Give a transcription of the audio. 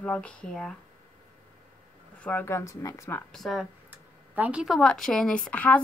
Vlog here before I go on to the next map. So thank you for watching. This has